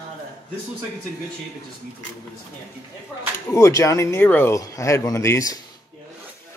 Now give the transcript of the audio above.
This looks like it's in good shape. It just needs a little bit of some. Ooh, a Johnny Nero. I had one of these.